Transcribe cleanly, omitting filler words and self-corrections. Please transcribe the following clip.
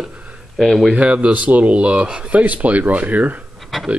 And we have this little faceplate right here that